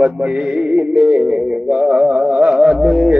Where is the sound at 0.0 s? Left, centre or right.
Right.